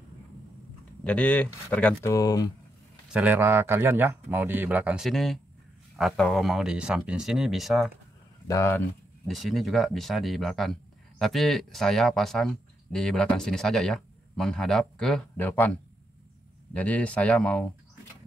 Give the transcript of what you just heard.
Jadi tergantung selera kalian ya, mau di belakang sini atau mau di samping sini bisa, dan di sini juga bisa di belakang. Tapi saya pasang di belakang sini saja ya, menghadap ke depan. Jadi saya mau